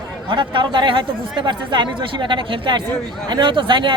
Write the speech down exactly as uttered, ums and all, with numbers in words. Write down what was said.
হঠাৎ কারো দ্বারাই হয়তো বুঝতে পারছে যে আমি জসিম এখানে খেলতে আসছি, আমি হয়তো জানি।